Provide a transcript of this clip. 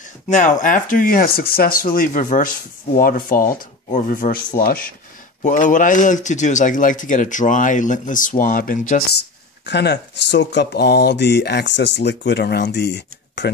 Now, after you have successfully reverse waterfalled or reverse flush, what I like to do is I like to get a dry lintless swab and just kind of soak up all the excess liquid around the